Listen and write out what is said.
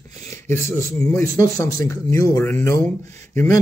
It's not something new or unknown. You